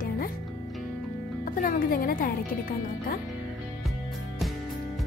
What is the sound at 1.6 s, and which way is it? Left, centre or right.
A woman's voice, left.